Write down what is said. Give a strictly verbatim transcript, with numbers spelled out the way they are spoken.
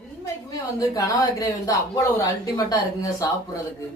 உண்மைக்குமே வந்து கனவா கிரேவி வந்து அவ்வளவு ஒரு அல்டிமேட்டா இருக்குங்க சாப்பிடுறதுக்கு.